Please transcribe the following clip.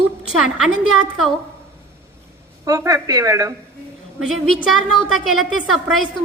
खूप छान. आनंदी आहात का हो? खूप हॅपी आहे मॅडम. म्हणजे विचार नव्हता केला ते सरप्राईज.